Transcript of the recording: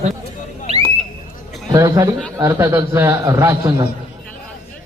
खेळासाठी अर्थातच राजचंदन.